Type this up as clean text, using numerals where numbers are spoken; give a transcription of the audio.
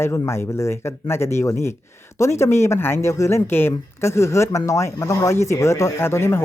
รุ่นใหม่ไปเลย ก็น่าจะดีกว่านี้อีก ตัวนี้จะมีปัญหาอย่างเดียวคือเล่นเกม ก็คือเฮิร์ตมันน้อย มันต้อง 120 เฮิร์ตตัวนี้มัน